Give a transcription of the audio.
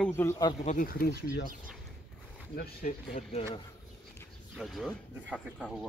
نعاودوا الأرض وغادي نخدموا شوية نفس الشيء بهاد العود اللي في الحقيقة هو.